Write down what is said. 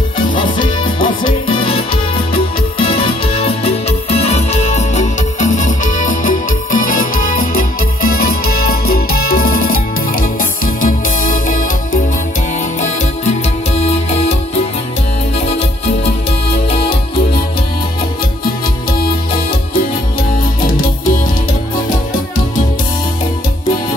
Así, así.